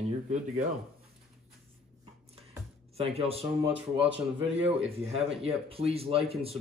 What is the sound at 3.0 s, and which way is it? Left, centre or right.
Speech, right.